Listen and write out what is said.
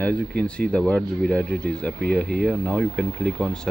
As you can see, the words we write it is appear here. Now you can click on